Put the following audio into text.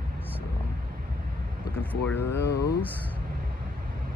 So looking forward to those.